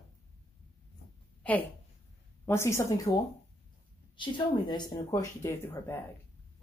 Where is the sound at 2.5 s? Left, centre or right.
Centre.